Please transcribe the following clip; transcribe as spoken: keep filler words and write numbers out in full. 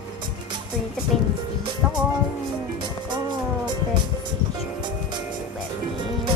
ตัวนี้จะเป็นสีส้มแล้วก็เป็นสีชมพูแบบนี้